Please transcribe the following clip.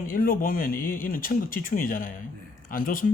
일로 보면 이는 천극지충이잖아요. 안 좋습니다.